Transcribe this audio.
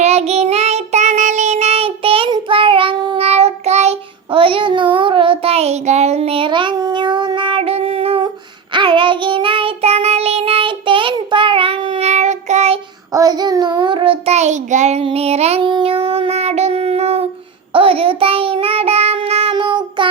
അഴകിനായി തണലിനായി തേൻ പഴങ്ങൾക്കായി ഒരു 100 തൈകൾ നിറഞ്ഞു നടുന്നു. അഴകിനായി തണലിനായി തേൻ പഴങ്ങൾക്കായി ഒരു 100 തൈകൾ നിറഞ്ഞു നടുന്നു. ഒരു തൈ നടാം നമുക്ക്.